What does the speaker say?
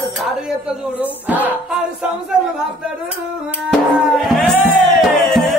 సాటు చేస్తా చూడు, ఆడు సంసారం ఆపుతాడు.